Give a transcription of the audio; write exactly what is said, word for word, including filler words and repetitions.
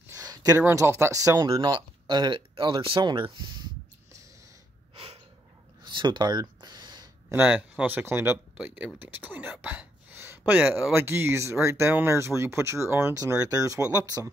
Get it runs off that cylinder, not uh, other cylinder. So tired. And I also cleaned up, like, everything's cleaned up. But yeah, like you use right down there's where you put your arms, and right there's what lifts them.